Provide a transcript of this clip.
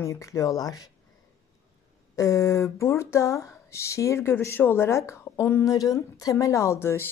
Yüklüyorlar. Burada şiir görüşü olarak onların temel aldığı